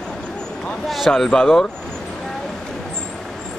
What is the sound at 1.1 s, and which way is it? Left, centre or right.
Speech, centre.